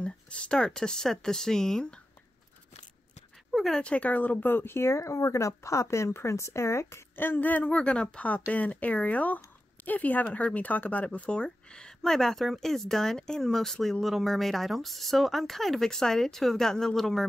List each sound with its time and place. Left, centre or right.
0.0 s speech: centre
3.5 s a sound: centre
3.8 s speech: left
7.2 s speech: left; by 17.2 s centre